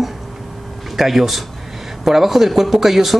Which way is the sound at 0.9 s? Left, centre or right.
Centre.